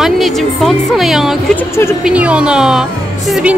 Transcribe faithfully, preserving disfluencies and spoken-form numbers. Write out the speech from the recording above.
Anneciğim baksana ya, küçük çocuk biniyor ona. Siz bin.